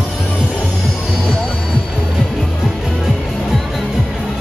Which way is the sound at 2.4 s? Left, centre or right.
Centre.